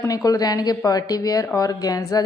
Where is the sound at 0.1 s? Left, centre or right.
Left.